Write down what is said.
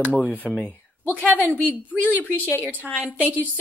The movie for me. Well, Kevin, we really appreciate your time. Thank you so